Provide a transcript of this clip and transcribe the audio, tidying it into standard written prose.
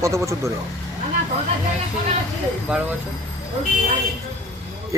কত বছর ধরে? 12 বছর।